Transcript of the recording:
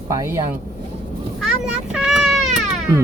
ไปยัง พร้อมแล้วค่ะ